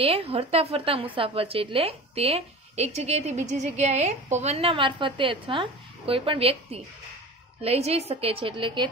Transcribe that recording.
તે હરતા ફરતા મુસાફર છે, એટલે તે એક જગ્યાએથી બીજી જગ્યાએ પવનના મારફતે અથવા કોઈ પણ વ્યક્તિ લઈ જઈ શકે છે, એટલે કે.